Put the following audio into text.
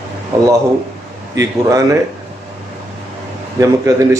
അള്ളാഹു ഈ ഖുർആനെ നമുക്കതിന്റെ